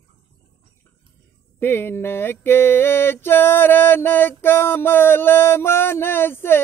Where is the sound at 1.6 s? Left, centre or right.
Left.